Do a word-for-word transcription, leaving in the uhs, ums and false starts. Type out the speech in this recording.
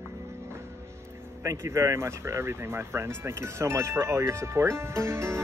Thank you very much for everything, my friends. Thank you so much for all your support.